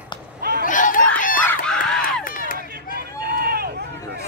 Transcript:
We are